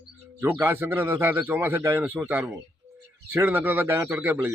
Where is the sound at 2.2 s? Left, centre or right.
Right.